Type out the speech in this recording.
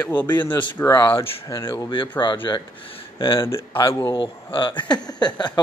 It will be in this garage, and it will be a project, and I will